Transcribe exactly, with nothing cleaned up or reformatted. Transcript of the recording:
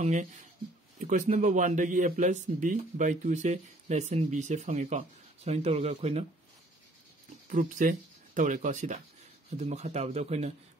ꯐꯪꯉꯦ꯫ Equation number one dagi a plus b by two se less than b se ꯐꯪꯉꯦꯀꯣ꯫ ꯁꯨꯃꯥꯏꯅ ꯇꯧꯔꯒ ꯑꯩꯈꯣꯏꯅ ꯄ꯭ꯔꯨꯐꯁꯦ ꯇꯧꯔꯦꯀꯣ ꯁꯤꯗ꯫ ꯑꯗꯨ ꯃꯈꯥ ꯇꯥꯕꯗ ꯑꯩꯈꯣꯏꯅ।